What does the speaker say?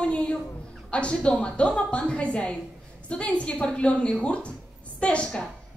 А чи дома дома пан хазяїн? Студентський фольклорний гурт «Стежка».